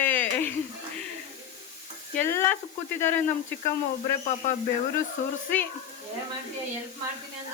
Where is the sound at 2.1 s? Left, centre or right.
Centre.